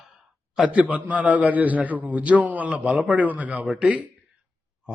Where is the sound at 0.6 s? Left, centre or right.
Centre.